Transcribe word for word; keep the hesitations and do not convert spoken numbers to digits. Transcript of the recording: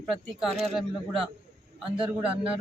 ప్రతి కార్యాలయంలో కూడా అందరూ కూడా అన్నారు.